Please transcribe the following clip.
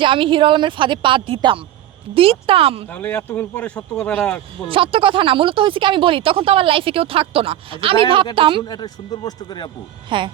যে আমি হিরো আলমের ফাঁদে পা দিতাম দিতাম। তাহলে এতক্ষণ পরে সত্য কথাটা বললেন। সত্য কথা না, মূলত হয়েছে কি আমি বলি, তখন তো আমার লাইফে কেউ থাকতো না, আমি ভাবতাম। একটা সুন্দর প্রশ্ন করি আপু। হ্যাঁ।